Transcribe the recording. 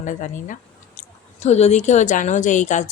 জানি না। তো যদি কেউ জানো যে এই গাছ।